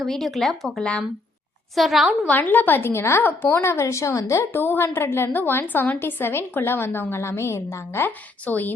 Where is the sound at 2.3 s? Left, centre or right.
Left.